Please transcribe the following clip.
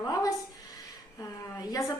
Я.